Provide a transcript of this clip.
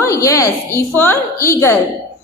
Yes, E for eagle.